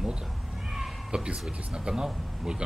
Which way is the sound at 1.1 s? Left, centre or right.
Right.